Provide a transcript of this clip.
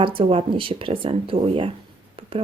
Bardzo ładnie się prezentuje.